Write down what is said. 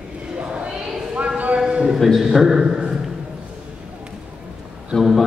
Face the curtain. Gentlemen.